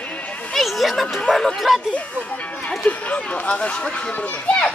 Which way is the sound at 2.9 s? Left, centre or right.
Left.